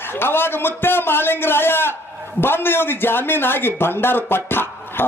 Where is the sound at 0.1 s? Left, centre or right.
Left.